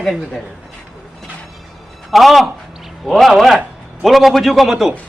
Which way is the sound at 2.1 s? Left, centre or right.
Centre.